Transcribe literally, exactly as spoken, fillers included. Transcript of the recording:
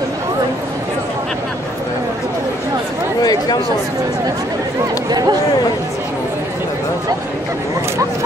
Ouais, clairement.